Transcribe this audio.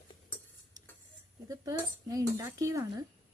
ഇതിപ്പോൾ ഞാൻ ഉണ്ടാക്കിയതാണ്.